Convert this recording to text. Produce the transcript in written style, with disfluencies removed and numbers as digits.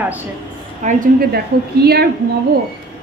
আসে। আরেকজনকে দেখো, কি আর ঘুমাবো।